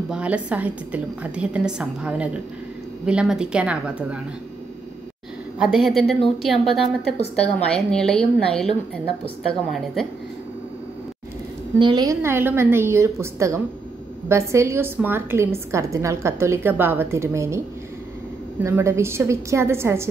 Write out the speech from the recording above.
ബാലസാഹിത്യത്തിലും അദ്ദേഹത്തിന്റെ സംഭാവനകൾ വിലമതിക്കാനാവാത്തതാണ്. അദ്ദേഹത്തിന്റെ 150-ാമത്തെ പുസ്തകമായ നിളയും നൈലും എന്ന പുസ്തകമാണിത്. നിളയും നൈലും എന്ന ഈ ഒരു പുസ്തകം ബസേലിയോസ് മാർ ക്ലീമിസ് കർദിനാൾ കത്തോലിക്ക ബാവ തിരുമേനി നമ്മുടെ വിശ്വവിഖ്യാത